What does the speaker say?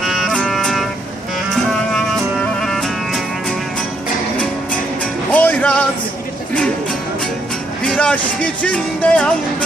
Hoyrat bir aşk içinde yandı.